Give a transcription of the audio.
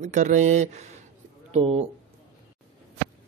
कर रहे हैं। तो।